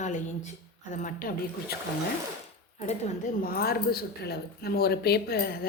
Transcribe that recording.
Inch அதை மட்டும் அப்படியே குறிச்சிக்கோங்க. அடுத்து வந்து மார்பு சுற்றளவு. நம்ம ஒரு பேப்பர்,